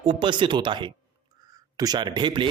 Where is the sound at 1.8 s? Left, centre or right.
Centre.